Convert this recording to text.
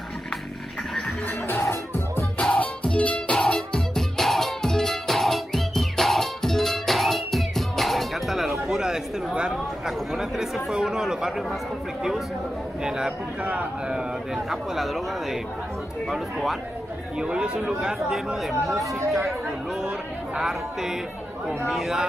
Me encanta la locura de este lugar. La Comuna 13 fue uno de los barrios más conflictivos en la época del campo de la droga de Pablo Escobar. Y hoy es un lugar lleno de música, color, arte, comida.